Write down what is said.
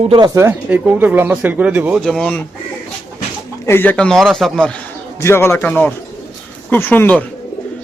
কবুতর আছে, এই কবুতরগুলো আমরা সেল করে দিব। যেমন এই যে একটা নর আছে আপনার, জিরাগলা একটা নর, খুব সুন্দর।